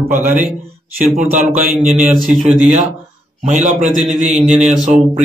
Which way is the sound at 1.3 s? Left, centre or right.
Right.